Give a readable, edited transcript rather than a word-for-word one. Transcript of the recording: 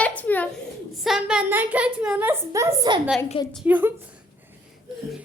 Kaçmıyor. Sen benden kaçmıyorsun. Ben senden kaçıyorum.